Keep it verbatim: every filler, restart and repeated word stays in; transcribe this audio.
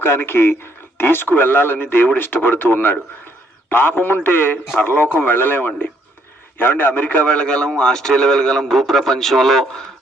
లోకానికి తీసుకువెళ్ళాలని దేవుడు ఇష్టపడుతూ ఉన్నాడు. పాపముంటే పరలోకం వెళ్ళలేమండి. ఏమండి, అమెరికా వెళ్ళగలం, ఆస్ట్రేలియా వెళ్ళగలం, భూప్రపంచంలో.